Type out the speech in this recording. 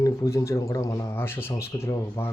పూజించడం కూడా మన ఆర్ష సంస్కృతిలో.